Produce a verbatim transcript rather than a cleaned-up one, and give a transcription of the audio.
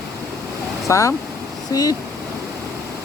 สามสี่